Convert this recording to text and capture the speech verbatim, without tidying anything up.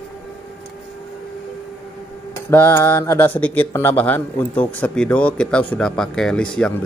Dan ada sedikit penambahan untuk speedo, kita sudah pakai list yang